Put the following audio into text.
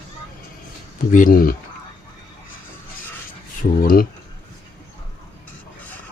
วิน 0